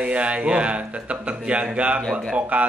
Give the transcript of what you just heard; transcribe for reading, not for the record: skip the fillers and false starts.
Tetap terjaga, Terjaga. Vokal.